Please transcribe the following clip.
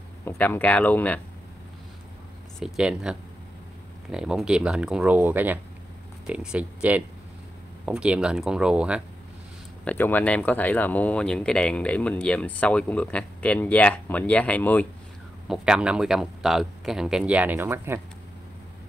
100k luôn nè. Xì trên ha. Cái này bóng chìm là hình con rùa cả nhà. Tiện xì trên. Bóng chìm là hình con rùa ha. Nói chung anh em có thể là mua những cái đèn để mình về mình soi cũng được ha. Kenya mệnh giá 20, 150k một tờ. Cái hàng Kenya này nó mắc ha.